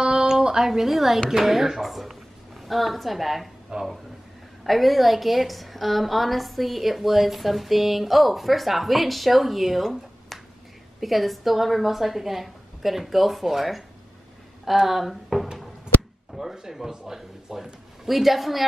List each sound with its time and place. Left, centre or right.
0.0 s a sound: centre
1.3 s a woman's voice: centre
3.7 s speech: centre
4.6 s a woman's voice: centre